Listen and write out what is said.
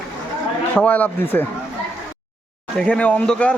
সবাই লাভ দিছে। এখানে অন্ধকার।